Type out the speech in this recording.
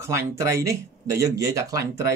ខ្លាញ់ត្រីនេះដែលយើងនិយាយថាខ្លាញ់ត្រី។